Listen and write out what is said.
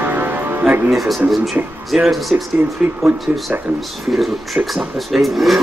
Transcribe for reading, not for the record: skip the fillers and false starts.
Magnificent, isn't she? 0 to 60 in 3.2 seconds. A few little tricks up her sleeve.